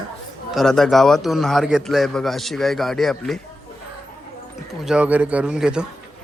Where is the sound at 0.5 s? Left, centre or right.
Centre.